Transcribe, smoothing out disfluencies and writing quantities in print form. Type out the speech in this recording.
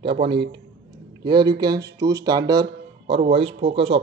Tap on it. Here you can choose standard or voice focus.